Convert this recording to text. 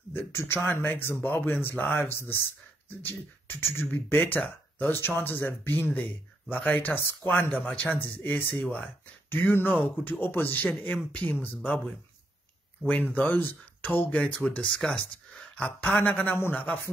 To try and make Zimbabweans' lives to be better. Those chances have been there. Vakaita squander machances ese iwayo. Do you know kuti opposition MP muZimbabwe, when those toll gates were discussed, hapana kana munhu akafunga.